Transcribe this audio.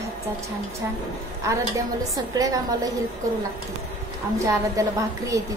हातचा छान छान. आराध्या मला सगळ्या कामाला हेल्प करू लागते. आमच्या आराध्याला भाकरी येते.